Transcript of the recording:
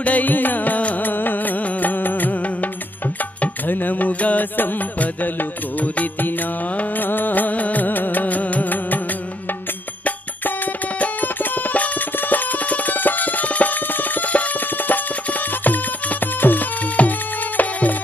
ఎప్పుడైనా ఘనముగా సంపదలు కోరితినా.